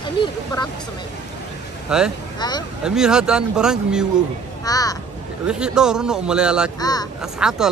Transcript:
Amiir prank ku sameey. Haye. Haye. Amiir hadda aan prank miyuu ogo? Haa. Wixii dhowr runa umaleeyaa, laakiin asxaabta.